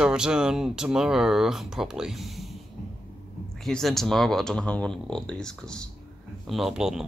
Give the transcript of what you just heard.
I'll return tomorrow, properly. I keep saying tomorrow, but I don't know how I'm going to upload these because I'm not uploading them.